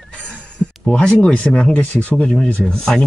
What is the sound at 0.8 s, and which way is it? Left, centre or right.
Speech, left.